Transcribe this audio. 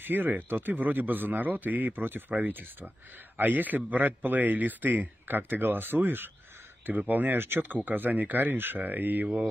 Эфиры, то ты вроде бы за народ и против правительства. А если брать плейлисты, как ты голосуешь, ты выполняешь четко указания Кариньша и его